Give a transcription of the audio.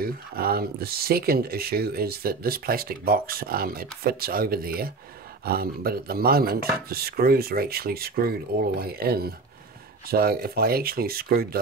The second issue is that this plastic box, it fits over there, but at the moment the screws are actually screwed all the way in. So if I actually screwed